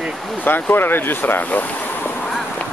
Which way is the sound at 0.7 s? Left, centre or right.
Left.